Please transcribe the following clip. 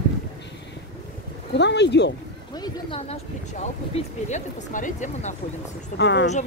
Куда мы идем? Мы идем на наш причал, купить билет и посмотреть, где мы находимся, чтобы вы уже в